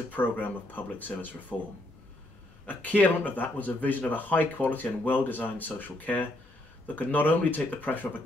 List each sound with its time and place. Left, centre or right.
0.1 s speech: left
1.5 s speech: centre
2.6 s speech: left